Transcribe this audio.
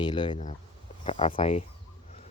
นี้เลยนะครับก็อาศัย